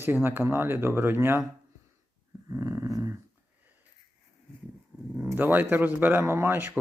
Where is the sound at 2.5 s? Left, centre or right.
Right.